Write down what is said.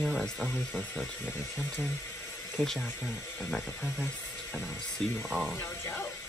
As always, was to Megan Hampton, KJ Apa, and Michael Purvis, and I will see you all No joke.